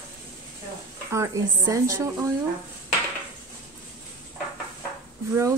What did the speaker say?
Our essential oil, rose.